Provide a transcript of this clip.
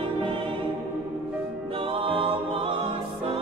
No more.